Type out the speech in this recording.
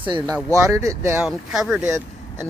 Soon. I watered it down, covered it, and